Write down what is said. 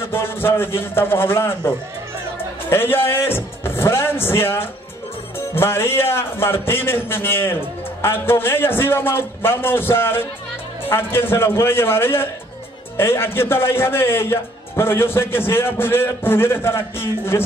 Todo el mundo sabe de quién estamos hablando. Ella es Francia María Martínez Miniel. Con ella sí vamos a usar a quien se la puede llevar. Aquí está la hija de ella, pero yo sé que si ella pudiera estar aquí, hubiese